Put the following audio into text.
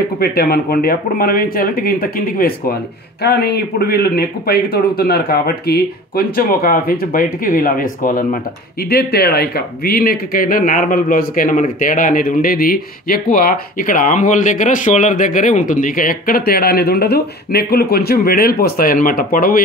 Neck పెట్టామనుకోండి, అప్పుడు మనం ఏం చేయాలంటే ఇంత కిందికి వేసుకోవాలి. కానీ ఇప్పుడు వీళ్ళు నెక్కు పైకి తొడుగుతున్నారు కాబట్టి కొంచెం ఒక హాఫ్ ఇంచ్ బయటికి ఇలా వేసుకోవాలన్నమాట. ఇదే తేడా. ఇక వీ నెక్కైనా నార్మల్ బ్లౌజ్కైనా మనకి తేడా అనేది ఉండేది ఎక్కువ ఇక్కడ ఆర్మ్ హోల్ దగ్గర, షోల్డర్ దగ్గరే ఉంటుంది. ఇక ఎక్కడ తేడా అనేది ఉండదు. నెక్కులు కొంచెం వెడల్పు వస్తాయి అన్నమాట. పొడవు.